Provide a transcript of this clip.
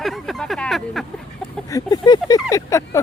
สิบ่กล้าดึง